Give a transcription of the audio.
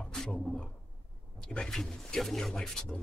From that. You might have even given your life to the